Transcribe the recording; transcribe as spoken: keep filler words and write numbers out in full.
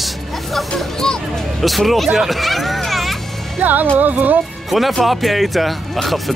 Dat is gewoon verrot. Dat is verrot, ja. Ja, maar wel voorop. Gewoon even een hapje eten. Ach, gadverdamme.